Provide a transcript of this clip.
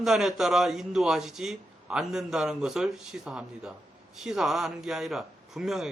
판단에 따라 인도하시지 않는다는 것을 시사합니다. 시사하는 게 아니라 분명하게.